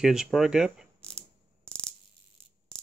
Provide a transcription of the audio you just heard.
Keer de spark gap.